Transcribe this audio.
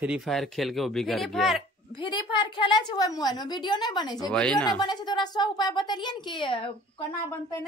Free fire खेल के वो बिगड़ गया। फ्री फायर खेलै छै ओहि मोबाइल में वीडियो नहीं बनै छै, वीडियो नहीं बनै छै। तोरा 100 उपाय बतेलियै ने कि कोना बनतै।